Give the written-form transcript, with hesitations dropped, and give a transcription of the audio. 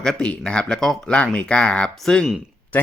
กตินะครับ แล้วก็ร่าง Mega ครับซึ่งจะ